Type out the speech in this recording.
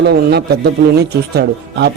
ఉన్న పెద్ద పులిని చూస్తాడు. ఆ.